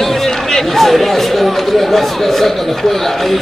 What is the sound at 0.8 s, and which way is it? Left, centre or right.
Speech, centre.